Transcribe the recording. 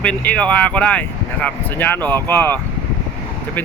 เป็น XLR ก็ได้นะครับ สัญญาณออกก็ จะเป็น